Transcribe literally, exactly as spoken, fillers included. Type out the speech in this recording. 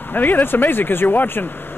And again, it's amazing because you're watching.